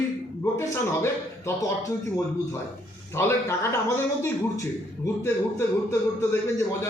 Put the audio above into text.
Rotation হবে তত অর্থনীতি মজবুত হয়। তাহলে টাকাটা আমাদের মধ্যেই ঘুরছে, ঘুরতে ঘুরতে ঘুরতে ঘুরতে দেখবেন যে মজা।